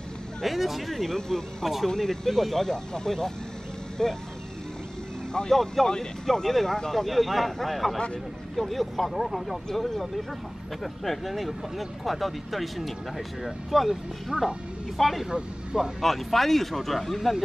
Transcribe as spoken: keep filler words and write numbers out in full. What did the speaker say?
哎，那其实你们不不求那个别搁脚尖，往回走。对。要要你要你那个，要你的一看，看看，要你的胯头哈，要要要内实。哎，不是，不是，那那个胯那个胯到底到底是拧的还是？转的是直的，你发力时候转。哦，你发力的时候转。你那。